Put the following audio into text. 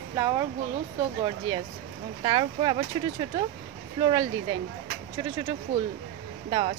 ফ্লাওয়ারগুলো so gorgeous, এবং তার উপর আবার ছোট ছোট ফ্লোরাল ডিজাইন, ছোট ছোট ফুল দেওয়া।